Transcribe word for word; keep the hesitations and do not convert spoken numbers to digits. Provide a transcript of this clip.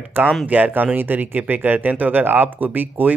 काम गैर कानूनी तरीके पे करते हैं। तो अगर आपको भी कोई।